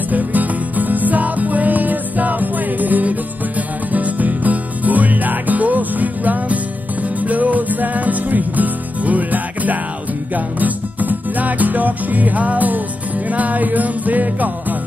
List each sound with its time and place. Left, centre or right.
0.1 s music: right